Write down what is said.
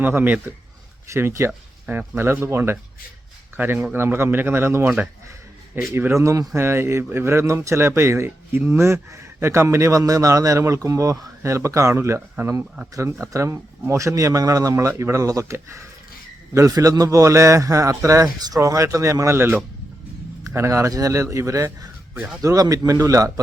സമയത്ത് ക്ഷമിക്കുക. നിലനിന്ന് പോകണ്ടേ കാര്യങ്ങൾ, നമ്മുടെ കമ്പനിയൊക്കെ നിലനിന്ന് പോകണ്ടേ. ഇവരൊന്നും ചിലപ്പോൾ ഇന്ന് കമ്പനി വന്ന് നാളെ നേരം വെളുക്കുമ്പോൾ ചിലപ്പോൾ കാണില്ല. കാരണം അത്രയും മോശം നിയമങ്ങളാണ് നമ്മൾ ഇവിടെ ഉള്ളതൊക്കെ. ഗൾഫിലൊന്നും പോലെ അത്ര സ്ട്രോങ് ആയിട്ടുള്ള നിയമങ്ങളല്ലല്ലോ. കാരണം വെച്ച് കഴിഞ്ഞാൽ ഇവരെ യാതൊരു കമ്മിറ്റ്മെൻറ്റും ഇല്ല. ഇപ്പം.